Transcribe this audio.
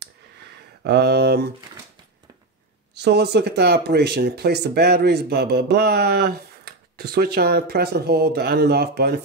So let's look at the operation. Place the batteries, blah, blah, blah. To switch on, press and hold the on and off button.